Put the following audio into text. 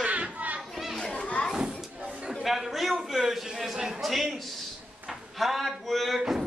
Now the real version is intense, hard work.